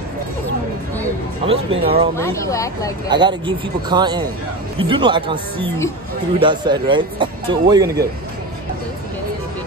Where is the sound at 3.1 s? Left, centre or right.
Centre.